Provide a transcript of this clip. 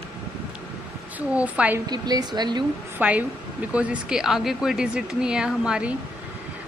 सो 5 की place value 5, because इसके आगे कोई डिजिट नहीं है हमारी।